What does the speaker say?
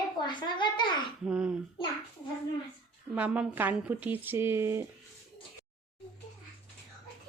পড়াশোনা করতে হয়। হুম। না। মামাম কান ফুটিয়েছে।